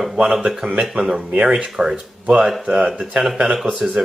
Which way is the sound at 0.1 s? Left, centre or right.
Centre.